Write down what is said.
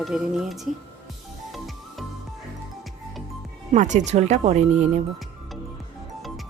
বেড়ে নিয়েছি। মাছের ঝোলটা পরে নিয়ে নেব।